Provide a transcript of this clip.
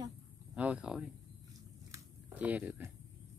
Thôi khỏi đi. Che được rồi.